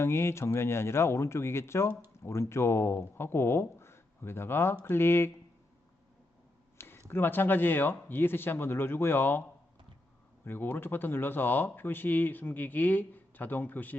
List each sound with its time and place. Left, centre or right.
0.0 s speech: left
6.7 s a sound: left
7.1 s speech: left
10.4 s speech: left